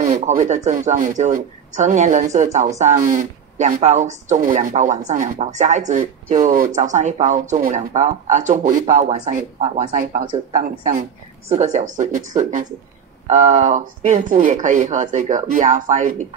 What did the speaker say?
你有 COVID 的症状，你就成年人是早上两包，中午两包，晚上两包。小孩子就早上一包，中午两包，啊，中午一包，晚上一包，晚上一包，就当像4个小时一次这样子。孕妇也可以喝这个 VR5。